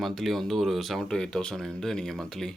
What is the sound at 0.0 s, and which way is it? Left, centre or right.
Speech, centre.